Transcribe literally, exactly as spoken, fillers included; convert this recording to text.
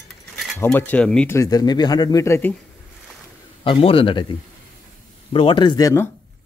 How much meter is there? Maybe hundred meter, I think, or more than that, I think. But water is there, no?